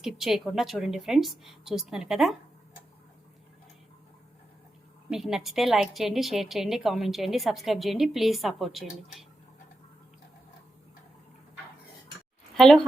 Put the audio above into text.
Skip చేయకుండా చూడండి friends. చూస్తున్నారు కదా, మీకు నచ్చితే లైక్ చేయండి, షేర్ చేయండి, కామెంట్ చేయండి, సబ్స్క్రైబ్ చేయండి, ప్లీజ్ సపోర్ట్ చేయండి. హలో.